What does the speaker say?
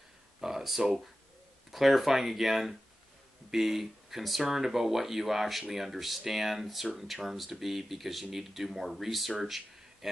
So clarifying again, be concerned about what you actually understand certain terms to be, because you need to do more research.